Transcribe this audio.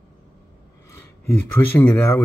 He's pushing it out.